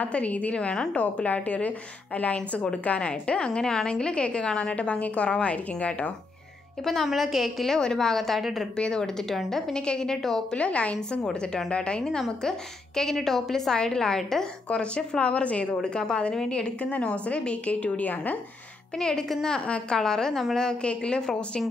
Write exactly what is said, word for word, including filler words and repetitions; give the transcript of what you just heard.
രീതിയിൽ വേണം ടോപ്പിലായിട്ട് ഒരു ലൈൻസ് കൊടുക്കാനായിട്ട്. അങ്ങനെയാണെങ്കിൽ കേക്ക് കാണാനായിട്ട് ഭംഗി കുറവായിരിക്കും കേട്ടോ. ഇപ്പോൾ നമ്മൾ കേക്കിൽ ഒരു ഭാഗത്തായിട്ട് ഡ്രിപ്പ് ചെയ്ത് കൊടുത്തിട്ടുണ്ട്. പിന്നെ കേക്കിന്റെ ടോപ്പിൽ ലൈൻസും കൊടുത്തിട്ടുണ്ട് കേട്ടോ. ഇനി നമുക്ക് കേക്കിന്റെ ടോപ്പിൽ സൈഡിലായിട്ട് കുറച്ച് ഫ്ലവർ ചെയ്ത് കൊടുക്കുക. അപ്പോൾ അതിനുവേണ്ടി എടുക്കുന്ന nozzle B K two D ആണ്. പിന്നെ എടുക്കുന്ന കളറ് നമ്മൾ കേക്കിൽ ഫ്രോസ്റ്റിംഗ്.